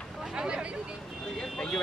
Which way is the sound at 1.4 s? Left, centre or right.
Centre.